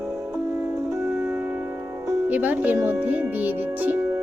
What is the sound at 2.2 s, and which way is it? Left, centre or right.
Music, right.